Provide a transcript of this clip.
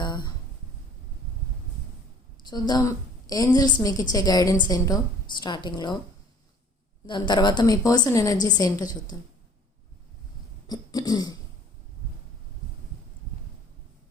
చూద్దాం ఏంజల్స్ మీకు ఇచ్చే గైడెన్స్ ఏంటో స్టార్టింగ్లో, దాని తర్వాత మీ పర్సన్ ఎనర్జీస్ ఏంటో చూద్దాం.